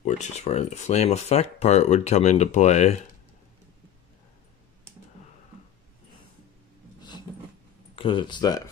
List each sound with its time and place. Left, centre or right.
0.0 s speech: left
7.9 s speech: centre